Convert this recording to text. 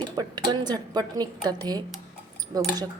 पटकन झटपट निघतात हे, बघू शकता.